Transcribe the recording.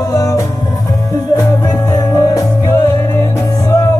'Cause everything looks good in slow.